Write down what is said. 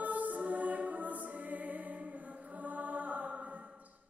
Circles in the carpet.